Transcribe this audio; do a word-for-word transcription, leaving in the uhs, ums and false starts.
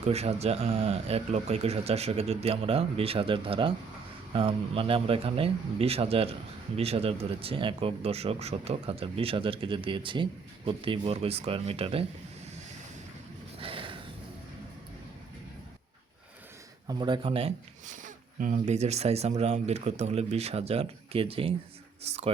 একুশ হাজার এক লক্ষ একুশ হাজার চারশোকে যদি আমরা বিশ হাজার ধারা, মানে আমরা এখানে বিশ হাজার বিশ হাজার ধরেছি, একক দশক শতক হাজার, বিশ হাজার কেজি দিয়েছি প্রতি বর্গ স্কোয়ার মিটারে। আমরা এখানে বীজের সাইজ আমরা বের করতে হলে বিশ হাজার কেজি স্কোয়ার।